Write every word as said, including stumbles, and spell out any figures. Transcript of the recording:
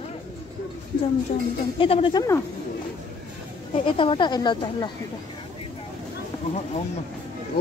जाउँ जाउँ जाउँ, यताबाट जाउँ न। ए यताबाट, ए ल त ल।